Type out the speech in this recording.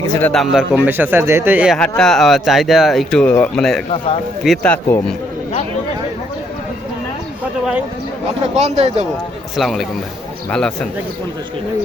কিছুটা দাম দর কম বেশি আছে, আর যেহেতু এই হাটটা চাহিদা একটু মানে ক্রেতা কম। আসসালামু আলাইকুম ভাই, ভালো আছেন?